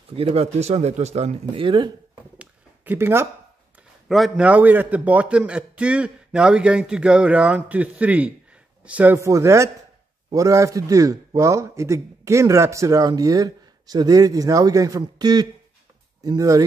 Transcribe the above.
Forget about this one, that was done in error. Keeping up. Right, now we're at the bottom at 2. Now we're going to go around to 3. So for that, what do I have to do? Well, it again wraps around here. So there it is. Now we're going from 2 in the